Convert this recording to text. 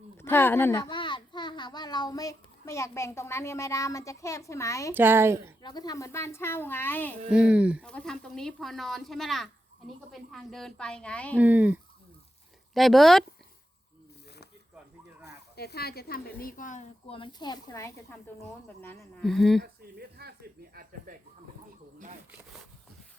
ถ้าอันนั้นน่ะ ถ้าหากว่าเราไม่อยากแบ่งตรงนั้นไงแม่ดามันจะแคบใช่ไหม ใช่ เราก็ทำเหมือนบ้านเช่าไง อืม เราก็ทำตรงนี้พอนอนใช่ไหมล่ะ อันนี้ก็เป็นทางเดินไปไง อืม ได้เบิด แต่ถ้าจะทำแบบนี้ก็กลัวมันแคบใช่ไหมจะทำตรงโน้นแบบนั้นนะ อือฮึ ถ้า4เมตร50นี่อาจจะแบ่งทำเป็นห้องโถงได้